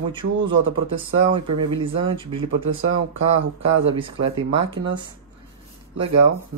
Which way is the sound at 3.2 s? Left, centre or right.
Right.